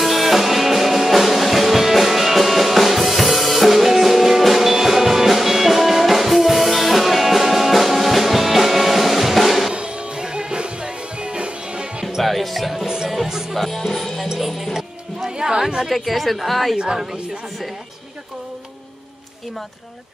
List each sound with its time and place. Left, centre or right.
0.0 s music: centre
10.1 s music: right
12.2 s music: centre
12.7 s music: centre
13.6 s music: centre
15.3 s chatter: right
15.9 s a woman's voice: centre
16.7 s a woman's voice: right